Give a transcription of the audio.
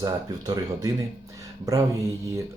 За 1,5 години. Брав я її.